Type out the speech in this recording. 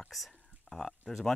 There's a bunch.